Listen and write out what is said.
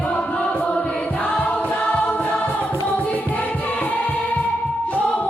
কথা বলে যাও যাও যাও নদী থেকে।